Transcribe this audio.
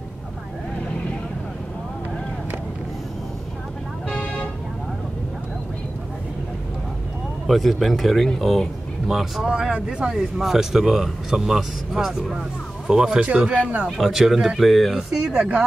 What is this man carrying? Oh, mask. Oh, yeah, this one is mask. Festival, some mask festival. Mask. For what festival? Children, for children to play. You see the guy.